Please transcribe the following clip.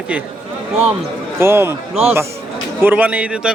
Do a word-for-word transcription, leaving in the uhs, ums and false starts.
কি? কম। কম। Loss। বাহ। কোরবানি ঈদে তো।